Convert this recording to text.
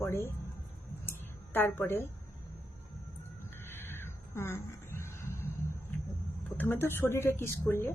তারপরে প্রথমে তো শরীরে কিস করলে।